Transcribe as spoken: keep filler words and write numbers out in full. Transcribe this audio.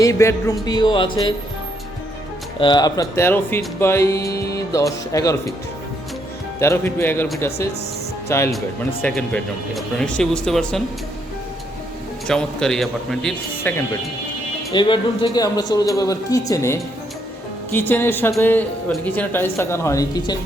এই বেডরুমটিও আছে আপনার তেরো ফিট বাই দশ এগারো ফিট, তেরো ফিট বাই এগারো ফিট আছে চাইল্ড বেড, মানে সেকেন্ড বেডরুমটি। আপনারা নিশ্চয়ই বুঝতে পারছেন চমৎকার এই অ্যাপার্টমেন্টটির সেকেন্ড বেডরুম। এই বেডরুম থেকে আমরা চলে যাবো এবার কিচেনে। কিচেনের সাথে মানে কিচেনে টাইলস লাগানো হয়নি, কিচেন।